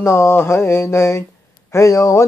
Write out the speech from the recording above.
Na hey.